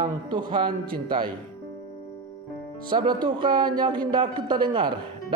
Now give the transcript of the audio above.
Tuhan cintai. Sabda Tuhan yang hendak kita dengar.